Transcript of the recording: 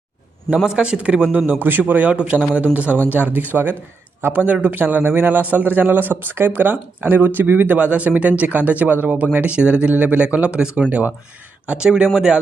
नमस्कार शेतकरी बंधूंनो, कृषीपुरा या यूट्यूब चॅनलमध्ये तुमचं सर्वांचे हार्दिक स्वागत. आपण जर यूट्यूब चॅनलला नवीन आला असाल तर चॅनलला सबस्क्राईब करा आणि रोजची विविध बाजार समित्यांचे कांद्याचे बाजारभाव बघण्यासाठी शेजारी दिलेल्या बेल आयकॉनला प्रेस करून ठेवा. आजच्या व्हिडिओमध्ये आज.